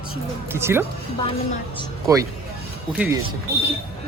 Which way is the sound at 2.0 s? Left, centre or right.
Centre.